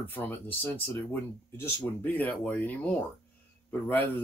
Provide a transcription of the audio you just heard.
From it in the sense that it just wouldn't be that way anymore. But rather